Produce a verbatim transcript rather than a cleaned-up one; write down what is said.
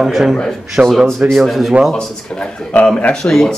Function show those videos as well? Plus it's connecting. Um, actually,